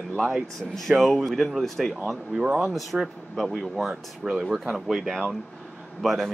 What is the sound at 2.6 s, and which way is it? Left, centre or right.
Speech, centre.